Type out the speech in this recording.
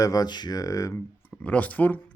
Wlewać roztwór.